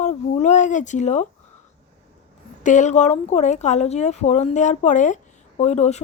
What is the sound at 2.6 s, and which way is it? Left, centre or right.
Speech, left.